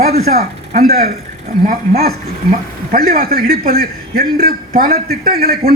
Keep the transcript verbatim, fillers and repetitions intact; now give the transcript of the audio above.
பாதுஷா அந்த மாஸ்க் பள்ளிவாசல் இடிப்பது என்று பல திட்டங்களை கொண்டு.